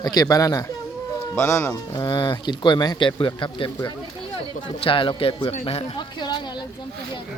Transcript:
โอเค banana. Banana. กินกล้วยไหมแกะเปลือกครับ แกะเปลือก ลูกชายเราแกะเปลือกนะฮะ Occhio raga, le zampe dietro.